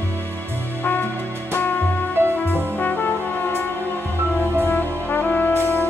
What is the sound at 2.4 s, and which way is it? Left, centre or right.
Brass instrument, left.